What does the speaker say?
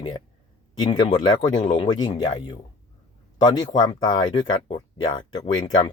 เนี่ย กินกันหมดแล้วก็ยังหลงว่ายิ่งใหญ่อยู่ ตอนนี้ความตายด้วยการอดอยากจากเวรกรรม